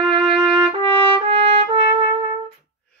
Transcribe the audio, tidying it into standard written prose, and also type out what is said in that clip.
(no speech)